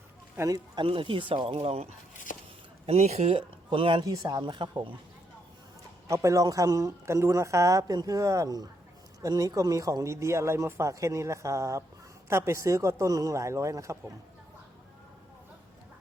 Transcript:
อันนี้อันที่สองลอง อันนี้คือผลงานที่สามนะครับผม เอาไปลองทำกันดูนะครับเพื่อนๆ วันนี้ก็มีของดีๆอะไรมาฝากแค่นี้แหละครับ ถ้าไปซื้อก็ต้นหนึ่งหลายร้อยนะครับผม